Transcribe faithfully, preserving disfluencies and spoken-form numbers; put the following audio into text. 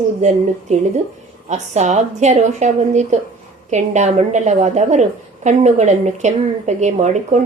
ತಿಳಿದು ಅಸಾಧ್ಯ ರೋಷ ಬಂದಿತು. ಕೆಂಡಾಮಂಡಲವಾದ ಅವರು ಕಣ್ಣುಗಳನ್ನು ಕೆಂಪಗೆ ಮಾಡಿಕೊಂಡು.